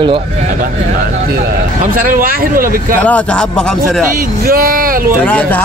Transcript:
Dulu. Apa? Nanti lah. 5 ريال واحد ولا بكام؟ 3 حبة 5 ريال. Tiga luar. 3.